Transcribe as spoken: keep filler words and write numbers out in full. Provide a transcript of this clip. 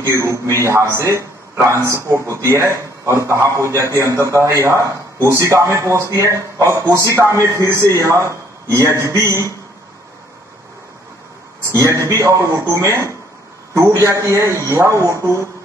के रूप में यहां से ट्रांसपोर्ट होती है और कहां पहुंच जाती है? अंततः यह कोशिका में पहुंचती है और कोशिका में फिर से यह H B H B और ओ टू में टूट जाती है। यह ओ टू।